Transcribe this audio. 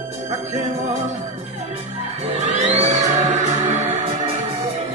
I came on.